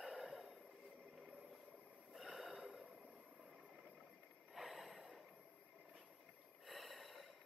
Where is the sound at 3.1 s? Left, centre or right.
Centre.